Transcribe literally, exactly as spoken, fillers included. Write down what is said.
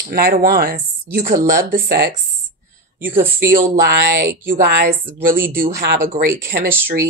Knight of Wands. You could love the sex. You could feel like you guys really do have a great chemistry.